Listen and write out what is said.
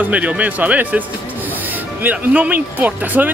Es medio menso a veces. Mira, no me importa, solamente.